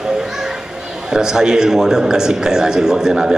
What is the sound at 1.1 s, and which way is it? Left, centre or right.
A man's voice, centre.